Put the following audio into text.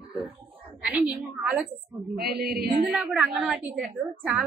అని మేము ఆలోచిస్తున్నాం. ఇందులో కూడా అంగన్వాడీ టీచర్లు చాలా.